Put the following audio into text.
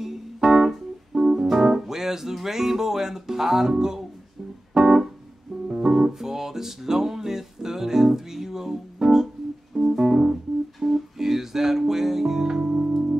Where's the rainbow and the pot of gold for this lonely 33-year-old? Is that where you